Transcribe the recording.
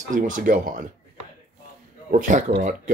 He wants to Gohan. Or Kakarot.